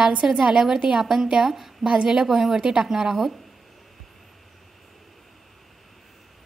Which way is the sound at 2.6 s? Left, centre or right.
Right.